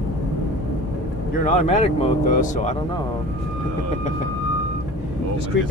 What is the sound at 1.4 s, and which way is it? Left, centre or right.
Speech, left.